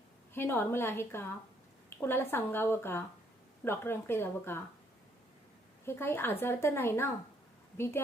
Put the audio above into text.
हे नॉर्मल आहे का? कुणाला सांगावं का? डॉक्टरांकडे जावं का? हे काही आजार तर नाही ना? भीती.